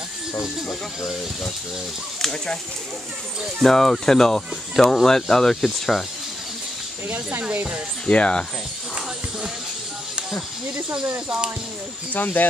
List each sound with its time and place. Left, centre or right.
3.6 s speech: centre
7.1 s speech: right
8.1 s speech: left
12.1 s speech: left